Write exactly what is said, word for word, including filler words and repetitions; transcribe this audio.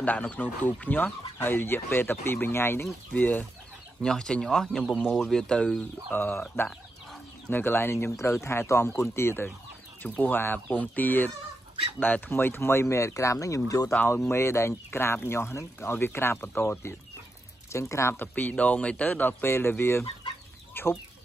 ដាក់នៅក្នុងទូភ្ញាស់ ហើយរយៈពេលតែពីរថ្ងៃហ្នឹងវាញាស់ចេញអស់ ខ្ញុំប្រមូលវាទៅដាក់នៅកន្លែងដែលខ្ញុំត្រូវថែទាំកូនទាទៅ។ ចំពោះអាពងទាដែលថ្មីថ្មីមេក្រាបហ្នឹង ខ្ញុំយកទៅឲ្យមេដែលក្រាបញាស់ហ្នឹង ឲ្យវាក្រាបបន្តទៀត។ អញ្ចឹងក្រាបតែពីរដងអីទៅ ដល់ពេលដែលវាឈប់។